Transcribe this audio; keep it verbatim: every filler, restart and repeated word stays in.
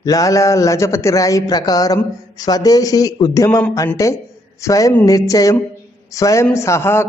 లాలా లజపతిరాయ్ ప్రకారం స్వదేశీ ఉద్యమం అంటే స్వయం నిశ్చయం, స్వయం.